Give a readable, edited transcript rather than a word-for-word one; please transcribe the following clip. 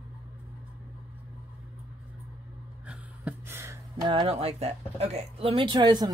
No, I don't like that. Okay, let me try some.